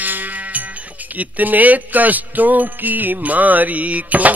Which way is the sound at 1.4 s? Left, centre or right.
Right.